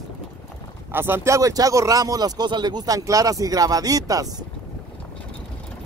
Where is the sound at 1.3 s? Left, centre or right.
Right.